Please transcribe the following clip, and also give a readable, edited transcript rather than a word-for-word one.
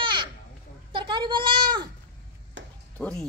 तरकारी वाला। तोरी।